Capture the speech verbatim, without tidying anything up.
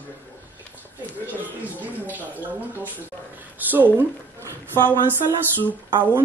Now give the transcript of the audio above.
Hey, please bring water. I want us to. So for our nsala soup, I want.